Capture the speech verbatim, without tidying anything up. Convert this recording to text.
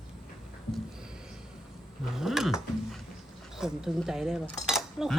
อืม สมถึงใจได้ปะเรา